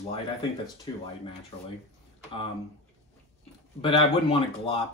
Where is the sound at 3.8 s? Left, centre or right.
Centre.